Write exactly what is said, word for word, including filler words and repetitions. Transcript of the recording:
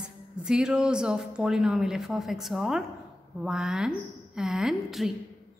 Zeros of polynomial f of x are one and three.